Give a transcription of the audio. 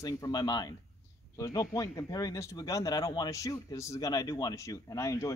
Thing from my mind. So there's no point in comparing this to a gun that I don't want to shoot, because this is a gun I do want to shoot, and I enjoy.